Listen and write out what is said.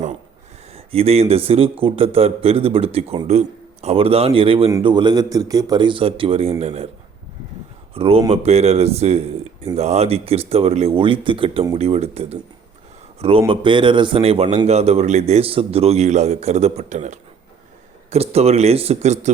இதை இந்த சிறு கூட்டத்தார் பெரிதுபடுத்தி கொண்டு அவர்தான் இறைவன் என்று உலகத்திற்கே பறைசாற்றி வருகின்றனர். ரோம பேரரசு இந்த ஆதி கிறிஸ்தவர்களை ஒழித்து கட்ட முடிவெடுத்தது. ரோம பேரரசனை வணங்காதவர்களை தேச துரோகிகளாக கருதப்பட்டனர். கிறிஸ்தவர்கள் இயேசு கிறிஸ்து.